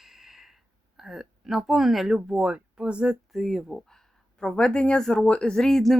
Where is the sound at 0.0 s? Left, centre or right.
Centre.